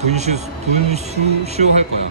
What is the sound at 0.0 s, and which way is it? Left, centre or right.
A man's voice, right.